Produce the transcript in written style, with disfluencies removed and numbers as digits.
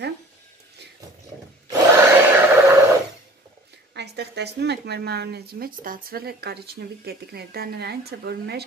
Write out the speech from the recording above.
Այստեղ տեսնում եք, մեր մայոնեզի մեջ ստացվել է կարիչնևի կետիկներ։ Դա նրանից է, որ մեր